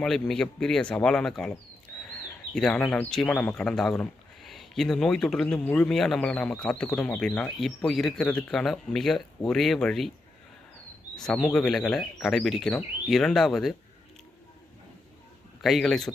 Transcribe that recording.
மிகப்பெரிய சவாலான காலம் இது. ஆனால் நிச்சயமாக நம்ம கடந்தாகணும். இந்த நோய் தொற்றிலிருந்து முழுமையாக நம்மளை நாம் காத்துக்கணும் அப்படின்னா இப்போ இருக்கிறதுக்கான மிக ஒரே வழி சமூக விலகலை கடைபிடிக்கணும். இரண்டாவது, கைகளை